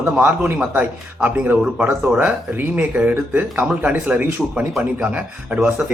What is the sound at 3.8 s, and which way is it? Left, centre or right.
Speech, centre.